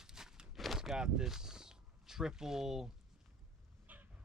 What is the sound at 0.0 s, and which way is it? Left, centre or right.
Walk, centre.